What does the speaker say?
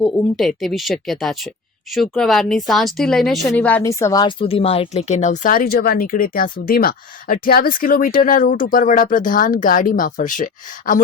ઉમટે તેવી શક્યતા છે. શુક્રવારની સાંજથી લઈને શનિવારની સવાર સુધીમાં, એટલે કે નવસારી જવા નીકળે ત્યાં સુધીમાં 28 કિલોમીટરના રૂટ ઉપર વડાપ્રધાન ગાડીમાં ફરશે. આ.